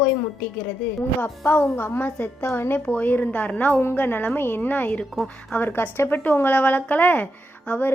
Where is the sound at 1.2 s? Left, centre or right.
Left.